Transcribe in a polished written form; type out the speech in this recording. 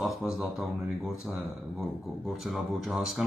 Ծախված դատավորների գործելաոճը հասկանալ։